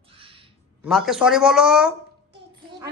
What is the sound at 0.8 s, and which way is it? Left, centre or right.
A man's voice, centre.